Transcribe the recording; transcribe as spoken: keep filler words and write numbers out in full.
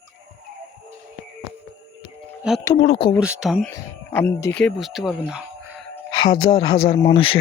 এত বড় কবরস্থান আপনি দেখে বুঝতে পারবেন না, হাজার হাজার মানুষের।